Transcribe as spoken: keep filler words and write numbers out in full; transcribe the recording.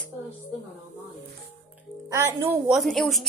First thing on our minds. Uh, no, it wasn't. It was.